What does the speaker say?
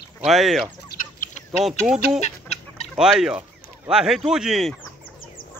Olha aí, ó. Estão tudo. Olha aí, ó. Lá vem tudinho.